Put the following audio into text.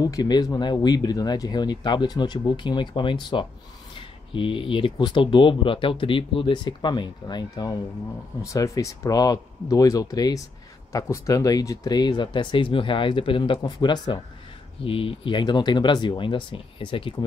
Mesmo, né, o híbrido, né, de reunir tablet e notebook em um equipamento só. E ele custa o dobro até o triplo desse equipamento, né? Então, um Surface Pro 2 ou 3 está custando aí de 3 até 6 mil reais, dependendo da configuração. E ainda não tem no Brasil, ainda assim. Esse aqui, como